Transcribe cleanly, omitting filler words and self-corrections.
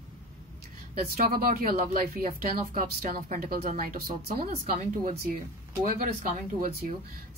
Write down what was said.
Let's talk about your love life. We have 10 of Cups, 10 of Pentacles, and Knight of Swords. Someone is coming towards you. Whoever is coming towards you.